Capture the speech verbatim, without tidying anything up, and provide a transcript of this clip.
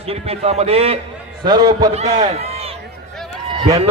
शिरपेचामध्ये सर्व पदक आहेत. ब्याण्णव.